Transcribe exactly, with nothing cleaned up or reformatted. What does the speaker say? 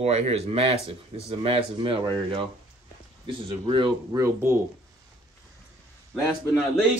Right here is massive. This is a massive male right here, y'all. This is a real, real bull. Last but not least,